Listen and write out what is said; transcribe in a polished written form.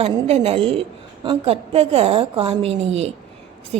கண்டனல் Karpaga காமினியே. Sri.